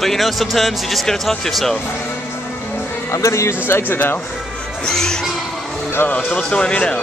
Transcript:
But you know, sometimes you just got to talk to yourself. I'm going to use this exit now. Uh-oh, someone's filming me now.